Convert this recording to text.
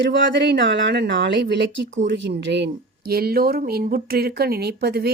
திருவாதிரை நாளான நாளை விளக்கிக் கூறுகின்றேன். எல்லோரும் இன்புற்றிருக்க நினைப்பதுவே.